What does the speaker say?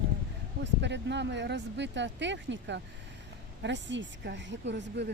Ось перед нами розбита техніка російська, яку розбили.